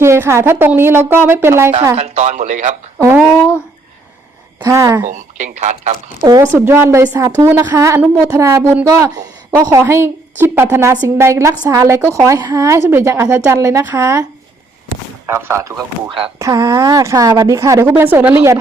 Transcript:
เคค่ะ ถ้าตรงนี้แล้วก็ไม่เป็นไรค่ะ ตามขั้นตอนหมดเลยครับ โอ้ค่ะ ผมเคร่งครัดครับ โอ้สุดยอดเลยสาธุนะคะ อนุโมทนาบุญก็ ผม ก็ขอให้คิดปรารถนาสิ่งใดรักษาอะไรก็ขอให้หายสำเร็จอย่างอัศจรรย์เลยนะคะ ครับสาธุครับครูครับ ค่ะ ค่ะสวัสดีค่ะ เดี๋ยวคุณเบนส่งรายละเอียด